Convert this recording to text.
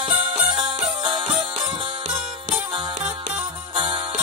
(no speech)